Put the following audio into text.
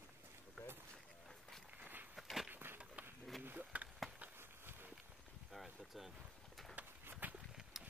Okay. There you go. All right, that's in.